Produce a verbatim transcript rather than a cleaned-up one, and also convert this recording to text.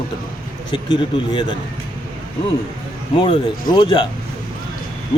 ఉంటుంది, సెక్యూరిటీ లేదని. ఉమ్. మూడోది రోజా.